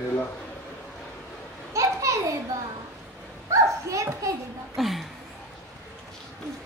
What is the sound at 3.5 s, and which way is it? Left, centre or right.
Children playing, right.